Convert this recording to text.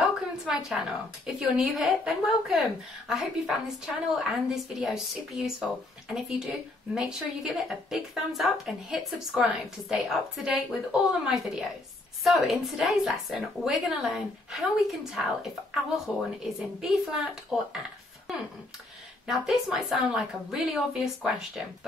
Welcome to my channel. If you're new here, then welcome. I hope you found this channel and this video super useful. And if you do, make sure you give it a big thumbs up and hit subscribe to stay up to date with all of my videos. So in today's lesson, we're going to learn how we can tell if our horn is in B flat or F. Now this might sound like a really obvious question, but